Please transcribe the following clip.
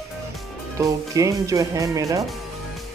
तो गेम जो है मेरा।